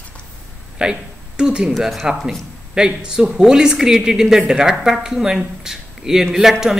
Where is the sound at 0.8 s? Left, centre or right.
Centre.